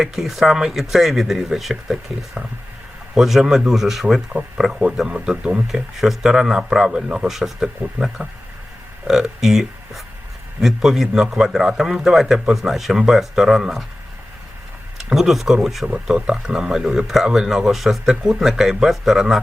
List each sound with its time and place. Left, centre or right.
0.0 s a man's voice: centre
3.2 s a man's voice: centre
4.3 s a man's voice: centre
5.6 s a man's voice: centre
9.0 s a man's voice: centre
14.9 s a man's voice: centre